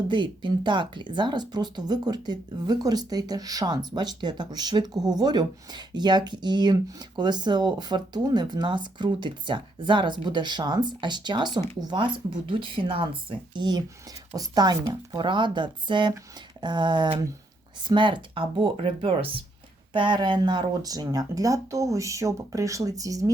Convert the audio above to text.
Пентаклі. Зараз просто використайте шанс. Бачите, я також швидко говорю, як і колесо фортуни в нас крутиться. Зараз буде шанс, а з часом у вас будуть фінанси. І остання порада — це смерть або rebirth, перенародження. Для того, щоб прийшли ці зміни.